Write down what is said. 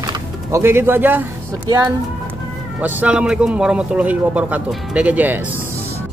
Oke, gitu aja. Sekian. Wassalamualaikum warahmatullahi wabarakatuh. DGJS.